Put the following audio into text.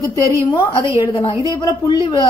தெரியுமோ அதை எழுதலாம். இதே போல புள்ளி.